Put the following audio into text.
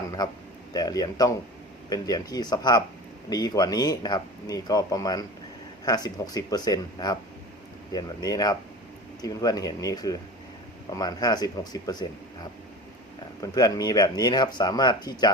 นะครับ แต่เหรียญต้องเป็นเหรียญที่สภาพดีกว่านี้นะครับ นี่ก็ประมาณ 50-60%นะครับ เหรียญแบบนี้นะครับ ที่เพื่อนๆเห็นนี่คือ ประมาณ 50-60%นะครับ เพื่อนๆมีแบบนี้นะครับ สามารถที่จะ